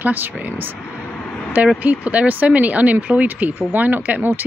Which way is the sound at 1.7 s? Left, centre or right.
Right.